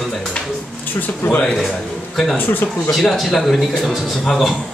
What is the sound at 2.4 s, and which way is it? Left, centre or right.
Speech, left.